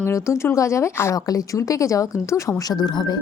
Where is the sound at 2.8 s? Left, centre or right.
Left.